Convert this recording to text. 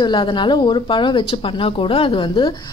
இல்லாதனால ஒரு பழம் வச்சு பண்ணால் கூட அது வந்து